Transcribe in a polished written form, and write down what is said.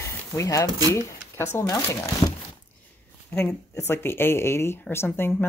We have the Kessil mounting iron. I think it's like the A80 or something.